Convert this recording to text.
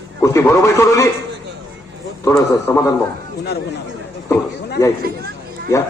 कुस्ती बरोबर सोडवली. थोडस समाधान भाऊ, थोडस या इकडे या.